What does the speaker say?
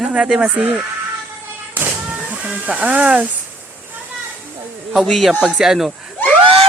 Natin masi. Ang taas. Hawiyan pag si ano.